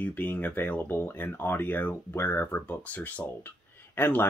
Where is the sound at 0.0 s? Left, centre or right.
Left.